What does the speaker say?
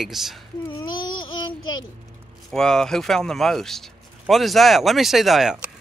Eggs. Me and Jady. Well, who found the most? What is that? Let me see that.